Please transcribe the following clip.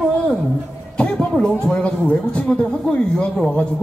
K-팝을 너무 좋아해가지고 외국 친구들 한국에 유학을 와가지고.